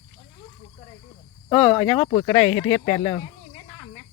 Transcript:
เออเอาหยังมาปลูกก็ได้เฮ็ดแปลนแล้ว นี่แม่น้ำแม่